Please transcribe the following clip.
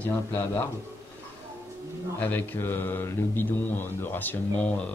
Plat à barbe, avec le bidon de rationnement.